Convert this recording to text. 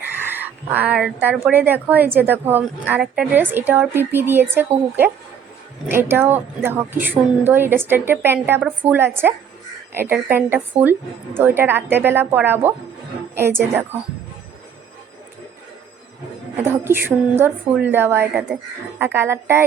আর তারপরে দেখো এই যে দেখো আর একটা ড্রেস, এটা ওর পিপি দিয়েছে কুহুকে। এটাও দেখো কি সুন্দর এই ড্রেসটা, প্যান্টটা আবার ফুল আছে, এটার প্যান্টটা ফুল, তো এটা রাতেরবেলা পরাবো। এই যে দেখো, দেখো কি সুন্দর ফুল দেওয়া এটাতে, আর কালারটা।